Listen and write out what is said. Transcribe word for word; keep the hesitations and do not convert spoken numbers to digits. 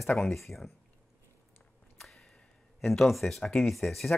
Esta condición. Entonces, aquí dice, si esa